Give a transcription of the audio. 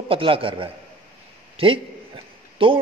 पतला कर रहा है, ठीक। तो।